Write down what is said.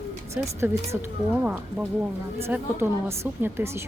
Це 100% бавовна, це котонова сукня.